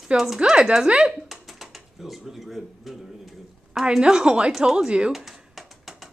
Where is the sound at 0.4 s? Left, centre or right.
Centre.